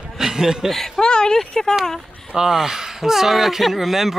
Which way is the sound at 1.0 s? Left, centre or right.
Centre.